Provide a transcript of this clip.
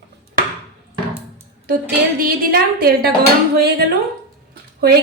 তো তেল দিয়ে দিলাম, তেলটা গরম হয়ে গেল। হয়ে